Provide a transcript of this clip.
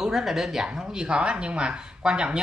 Rất là đơn giản, không có gì khó hết, nhưng mà quan trọng nhất.